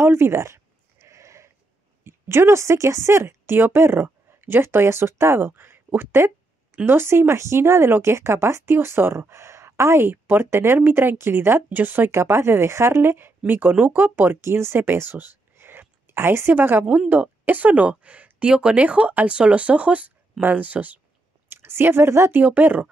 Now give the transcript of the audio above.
Olvidar. Yo no sé qué hacer, tío perro. Yo estoy asustado. Usted no se imagina de lo que es capaz tío zorro. Ay, por tener mi tranquilidad yo soy capaz de dejarle mi conuco por 15 pesos. A ese vagabundo, eso no. Tío Conejo alzó los ojos mansos. Sí es verdad, tío perro.